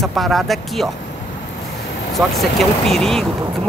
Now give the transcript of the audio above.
Parada aqui, ó. Só que isso aqui é um perigo, porque